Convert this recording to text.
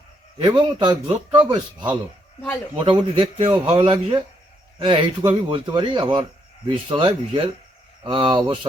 এবং তার গ্রোথটাও বেশ ভালো। ভালো। মোটামুটি দেখতেও ভালো লাগছে। হ্যাঁ, এইটুকু আমি বলতে পারি আমার বীজতলায় বীজের অবস্থা।